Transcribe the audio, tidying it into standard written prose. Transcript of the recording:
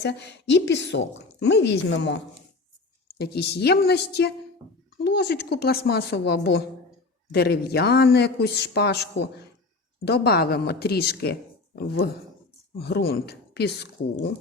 І пісок. Ми візьмемо якісь ємності, ложечку пластмасову або дерев'яну якусь шпажку, добавимо трішки в ґрунт піску.